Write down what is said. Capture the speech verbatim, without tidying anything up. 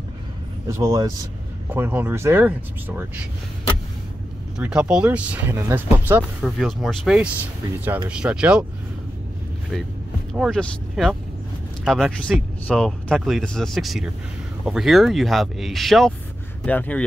as well as coin holders there and some storage. Three cup holders, and then this flips up, reveals more space for you to either stretch out, or just, you know, have an extra seat. So technically this is a six-seater. Over here you have a shelf. Down here you